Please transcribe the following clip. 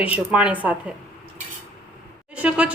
પાણી સાથે. જોઈ શકો.